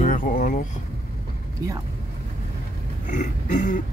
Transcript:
Burgeroorlog. Ja.